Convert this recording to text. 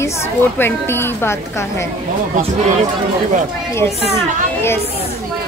वो 20 बाट का है। Yes.